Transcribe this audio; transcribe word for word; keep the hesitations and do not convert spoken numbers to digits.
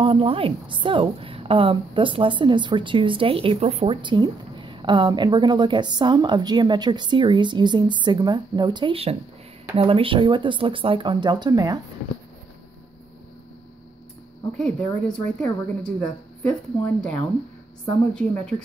Online. So um, this lesson is for Tuesday, April fourteenth, um, and we're gonna look at sum of geometric series using sigma notation. Now let me show you what this looks like on DeltaMath. Okay, there it is right there. We're gonna do the fifth one down, sum of geometric